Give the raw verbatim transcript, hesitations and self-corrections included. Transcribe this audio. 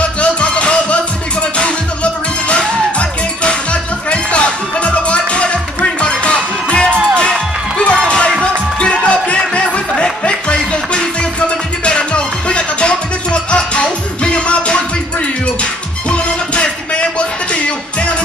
Does all the love us, and be coming through, is the lover, is the love. I can't trust and I just can't stop. Another white boy, that's the cream of the crop. Yeah, yeah, we work the blazer. Get it up, yeah, man, with some heck, heck razors. When you see us coming, then you better know. We got the bump in the trunk, uh-oh. Me and my boys, we real. Pulling on the plastic, man, what's the deal? Down in